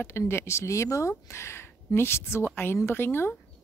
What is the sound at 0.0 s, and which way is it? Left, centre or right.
Speech, left.